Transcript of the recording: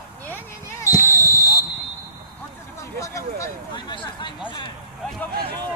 Nie, nie, nie.